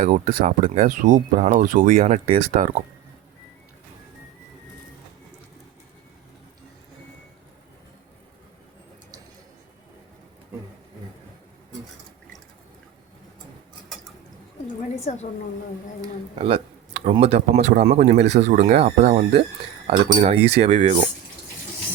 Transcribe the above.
விட்டு சாப்பிடுங்க. சூப்பரான ஒரு சுவையான டேஸ்ட்டாக இருக்கும். கொஞ்சம் மெலிசாக சொன்னாங்க. நல்லா ரொம்ப தப்பமாக சுடாமல் கொஞ்சம் மெலிசாக சுடுங்க. அப்போ தான் வந்து அது கொஞ்சம் நல்லா ஈஸியாகவே வேகும்.